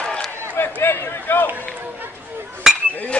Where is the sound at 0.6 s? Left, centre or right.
Left.